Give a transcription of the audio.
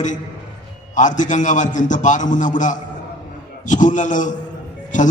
ఆర్థికంగా వారికి ఎంత భారం ఉన్నా కూడా స్కూళ్ళలో.